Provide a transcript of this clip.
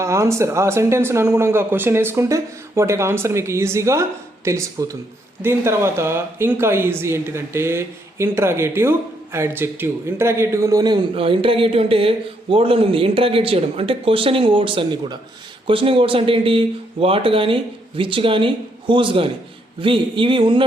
Answer ఆ సెంటెన్స్ని అనుగుణంగా question వేసుకుంటే వాటి యొక్క ఆన్సర్ మీకు ఈజీగా తెలిసిపోతుంది. దీని తర్వాత ఇంకా ఈజీ ఏంటిదంటే ఇంట్రాగేటివ్ యాడ్జెక్టివ్. ఇంట్రాగేటివ్లోనే ఇంట్రాగేటివ్ అంటే వర్డ్లో ఉంది, ఇంట్రాగేట్ చేయడం అంటే క్వశ్చనింగ్ వర్డ్స్ అన్నీ కూడా. క్వశ్చనింగ్ వర్డ్స్ అంటే ఏంటి? వాట్ కానీ, విచ్ కానీ, హూజ్ కానీ, ఇవి ఉన్న.